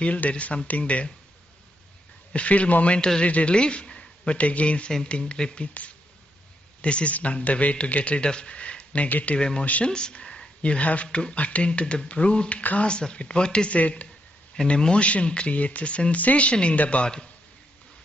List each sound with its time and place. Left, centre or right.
0.0 s speech: left
2.3 s speech: left
13.7 s speech: left
14.6 s speech: centre